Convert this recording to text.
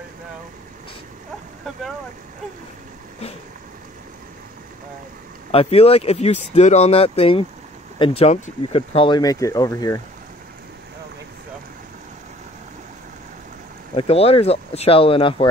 Right now. They're like, I feel like if you stood on that thing and jumped, you could probably make it over here. I don't think so. The water's shallow enough where